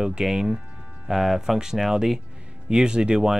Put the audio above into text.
Gain functionality. You usually do want